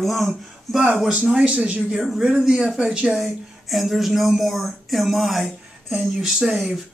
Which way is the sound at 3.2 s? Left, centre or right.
Centre.